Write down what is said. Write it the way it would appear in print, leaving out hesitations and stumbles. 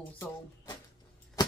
So.